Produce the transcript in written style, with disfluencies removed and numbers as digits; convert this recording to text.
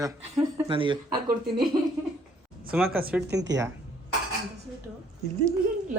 ನನಗೆ. ಹಾಕೊಡ್ತೀನಿ. ಸುಮಕ್ಕ, ಸ್ವೀಟ್ ತಿಂತೀಯಾ? ಇಲ್ಲಿ.